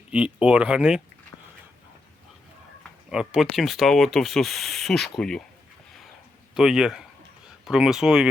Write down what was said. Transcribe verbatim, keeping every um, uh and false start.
І органи, а потім стало то все сушкою. То є промисловий.